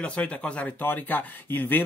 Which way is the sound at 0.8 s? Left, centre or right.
Left.